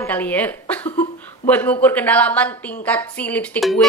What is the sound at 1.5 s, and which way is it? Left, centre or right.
A woman's voice, centre.